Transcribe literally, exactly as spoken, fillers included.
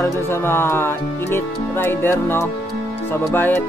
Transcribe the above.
Dun sa mga elite rider, no, sa babae at